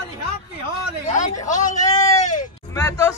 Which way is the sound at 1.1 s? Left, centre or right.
Left.